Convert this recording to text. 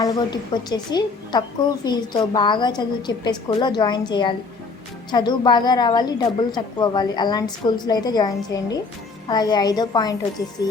నాలుగో టిప్ వచ్చేసి తక్కువ ఫీజుతో బాగా చదువు చెప్పే స్కూల్లో జాయిన్ చేయాలి. చదువు బాగా రావాలి, డబ్బులు తక్కువ అవ్వాలి, అలాంటి స్కూల్స్లో అయితే జాయిన్ చేయండి. అలాగే ఐదో పాయింట్ వచ్చేసి.